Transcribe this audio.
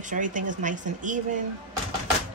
Make sure everything is nice and even.